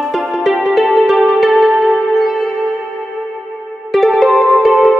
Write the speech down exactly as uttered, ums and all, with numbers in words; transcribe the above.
(no speech)